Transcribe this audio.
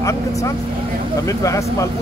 Angezapft, damit wir erstmal